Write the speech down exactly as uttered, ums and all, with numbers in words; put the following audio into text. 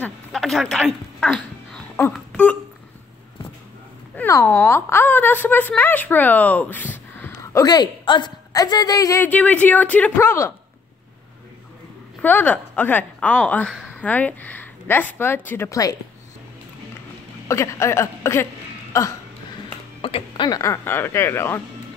No, oh, that's Super Smash Bros. Okay, uh, I said they do it to the problem. Brother, okay, oh, uh, all right, let's put to the plate. Okay, uh, uh, okay, uh, okay, uh, uh, okay, no.